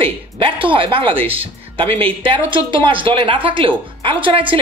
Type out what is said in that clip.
ব্যর্থ হয় বাংলাদেশ। তামিম এই 13-14 মাস দলে না থাকলেও আলোচনায় ছিলেন।